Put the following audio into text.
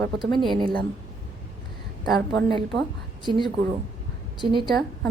প্রথমে নিয়ে নিলাম। তারপর নেব চিনির গুঁড়ো। চিনিটা।